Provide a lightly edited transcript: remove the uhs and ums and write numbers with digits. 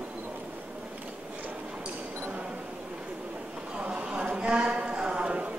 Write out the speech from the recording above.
ขออนุญาต